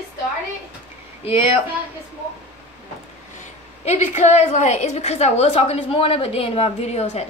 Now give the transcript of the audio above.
Started? Yep. It's because I was talking this morning, but then my videos had